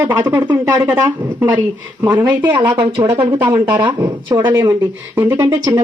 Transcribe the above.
బాధపడుతుంటాడు కదా. మరి మనమైతే అలా చూడగలుగుతామంటారా? చూడలేమండి. ఎందుకంటే చిన్న